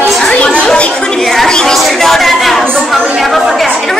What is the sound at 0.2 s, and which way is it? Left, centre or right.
Chatter, left.